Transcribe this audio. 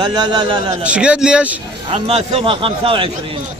لا لا لا لا لا. شقد ليش؟ عما سومها 25.